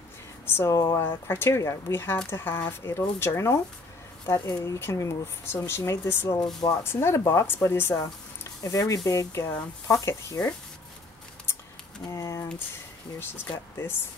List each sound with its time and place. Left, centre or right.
0.7 s speech: left
1.0 s speech: left
8.6 s speech: left
12.1 s a sound: left